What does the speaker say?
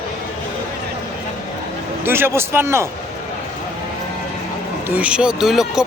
255, 2 লক্ষ।